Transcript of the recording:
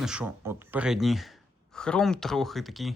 Що от передній хром трохи такий.